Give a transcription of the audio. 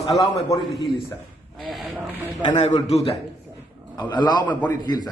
Allow my body to heal itself. I allow my body And I will do that. I will allow my body to heal itself.